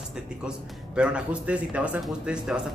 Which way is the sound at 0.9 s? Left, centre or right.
Centre.